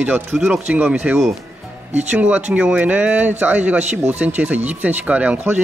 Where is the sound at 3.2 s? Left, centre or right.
Right.